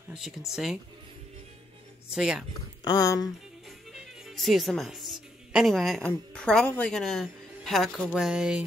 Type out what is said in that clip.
As you can see. So yeah, excuse the mess. Anyway, I'm probably gonna pack away.